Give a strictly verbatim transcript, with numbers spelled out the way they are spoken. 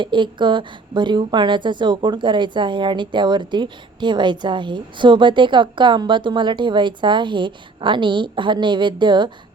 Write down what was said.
एक भरीव पानाचा चौकोन करायचा आहे आणि त्यावरती ठेवायचा आहे. सोबत एक अख्खा आंबा तुम्हाला ठेवायचा आहे आणि हा नैवेद्य.